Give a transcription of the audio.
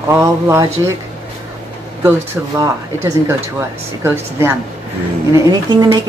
All logic goes to the law. It doesn't go to us. It goes to them. You know, anything to make